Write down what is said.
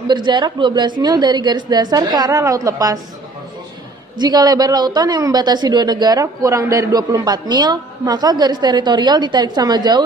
Berjarak 12 mil dari garis dasar ke arah laut lepas. Jika lebar lautan yang membatasi dua negara kurang dari 24 mil, maka garis teritorial ditarik sama jauh.